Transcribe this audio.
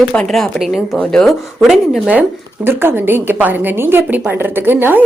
பண்ற அப்படின்னு போது உடனே நம்ம துர்கா வந்து இங்க பாருங்க, நீங்க எப்படி பண்றதுக்கு நான்